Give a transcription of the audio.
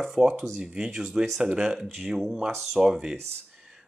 Fotos e vídeos do Instagram de uma só vez.